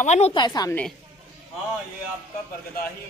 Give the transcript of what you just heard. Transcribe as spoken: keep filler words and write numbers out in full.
हवन होता है सामने। हाँ, ये आपका बरगदाही।